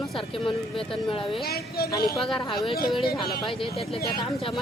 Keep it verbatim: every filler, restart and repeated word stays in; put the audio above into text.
नुसार किमान वेतन मिळावे आणि पगार हा वेळच्या वेळी झाला पाहिजे. त्यातल्या त्यात आमच्या.